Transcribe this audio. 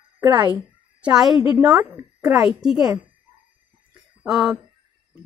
cry, child did not cry, ठीक है।